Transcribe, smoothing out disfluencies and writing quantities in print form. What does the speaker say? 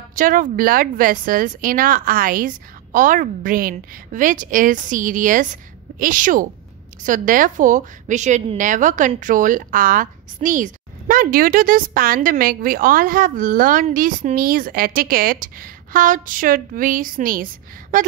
Rupture of blood vessels in our eyes or brain, which is serious issue. So therefore, we should never control our sneeze. Now, due to this pandemic, we all have learned the sneeze etiquette. How should we sneeze?